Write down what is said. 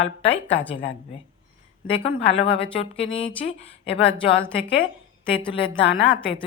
পাল্পটাই কাজে লাগবে। দেখুন ভালোভাবে চটকে নিয়েছি। এবার জল থেকে তেঁতুলের দানা, তেঁতুল।